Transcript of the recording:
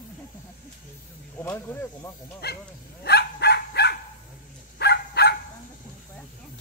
그만 그래, 그만, 그만.